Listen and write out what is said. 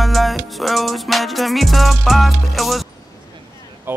My life, swear it was magic. Turned me to a boss, but it was.